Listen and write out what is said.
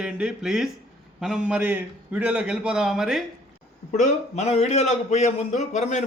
చేయండి ప్లీజ్. మనం మరి వీడియోలోకి వెళ్ళిపోదామా? మరి ఇప్పుడు మనం వీడియోలోకి పోయే ముందు కొరమేను.